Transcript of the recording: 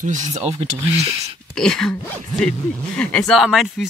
Du hast es aufgedrückt. Ja, es ist auch an meinen Füßen.